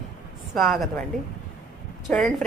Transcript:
స్వాగతం అండి. చూడండి.